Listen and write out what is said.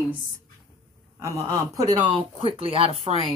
I'm gonna put it on quickly out of frame.